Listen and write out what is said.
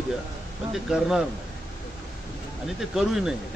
द्या, पण ते करणार नाही आणि ते करूही नाही.